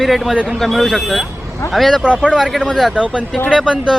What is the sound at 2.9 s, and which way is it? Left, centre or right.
A man's voice, centre.